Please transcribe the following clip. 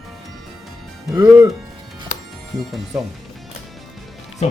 คิวขนส่ง